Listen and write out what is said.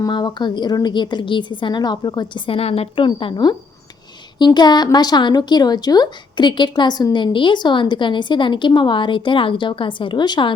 ఒక రెండు గీతలు గీసేసానా లోపలికి వచ్చేసానా అన్నట్టు ఉంటాను. ఇంకా మా షానుకి రోజు క్రికెట్ క్లాస్ ఉందండి. సో అందుకనేసి దానికి మా వారైతే రాగిజావ కాశారు. షాను.